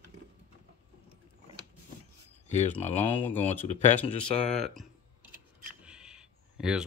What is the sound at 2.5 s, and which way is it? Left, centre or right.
Speech, centre.